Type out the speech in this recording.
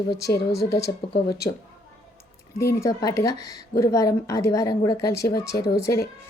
వచ్చే రోజుగా చెప్పుకోవచ్చు. దీనితో పాటుగా గురువారం, ఆదివారం కూడా కలిసి వచ్చే రోజులే.